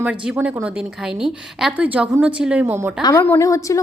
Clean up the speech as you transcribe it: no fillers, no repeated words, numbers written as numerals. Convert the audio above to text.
আমার জীবনে কোনোদিন খাইনি, এতই জঘন্য ছিল এই মোমোটা। আমার মনে হচ্ছিল।